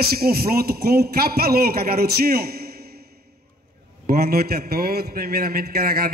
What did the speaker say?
Esse confronto com o Capa Louca, garotinho. Boa noite a todos. Primeiramente quero agradecer.